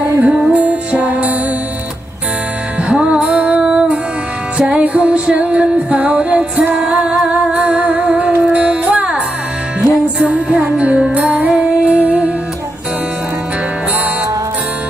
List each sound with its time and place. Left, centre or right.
0.2 s music: right
2.9 s music: centre
9.8 s music: centre
10.5 s music: centre